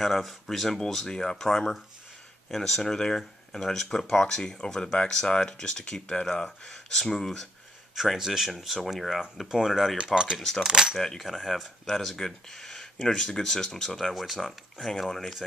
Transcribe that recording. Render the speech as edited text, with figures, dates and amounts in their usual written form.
Kind of resembles the primer in the center there, and then I just put epoxy over the back side just to keep that smooth transition. So when you're pulling it out of your pocket and stuff like that, you kind of have that as a good, you know, just a good system, so that way it's not hanging on anything.